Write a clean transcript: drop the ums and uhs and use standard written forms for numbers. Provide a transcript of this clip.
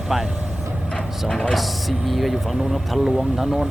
ไป 200 CE ก็อยู่ฝั่งนู้นครับทะลวงทางโน้น